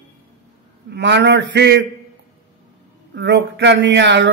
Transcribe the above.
মানসিক রোগটা নিয়ে।